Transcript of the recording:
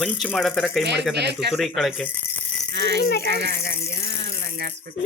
Punch ಮಾಡೋ ಥರ ಕೈ ಮಾಡ್ಕೊತಾನೆ ತುತ್ತೂರಿ ಕಳಕ್ಕೆ. ಹಂಗೆ ಹಂಗೆ ಹಂಗೆ ಆಡ್ಸ್ಬೇಕು.